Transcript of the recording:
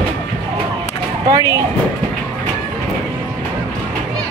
Barney.